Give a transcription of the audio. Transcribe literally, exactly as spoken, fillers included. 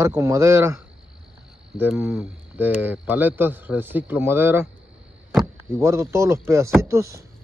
Con madera de, de paletas, reciclo madera y guardo todos los pedacitos.